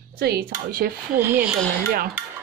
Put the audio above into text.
自己找一些负面的能量。